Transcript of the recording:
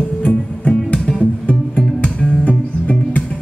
(no speech)